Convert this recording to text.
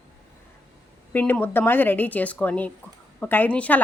పిండి ముద్ద మాదిరి రెడీ చేసుకొని ఒక 5 నిమిషాలు.